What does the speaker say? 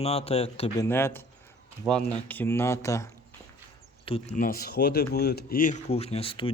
Кімната, як кабінет, ванна кімната. Тут у нас сходи будуть і кухня студія.